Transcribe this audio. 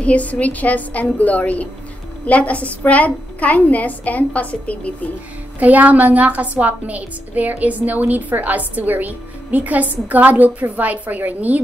His riches and glory. Let us spread kindness and positivity. Kaya mga ka-swapmates, there is no need for us to worry because God will provide for your needs.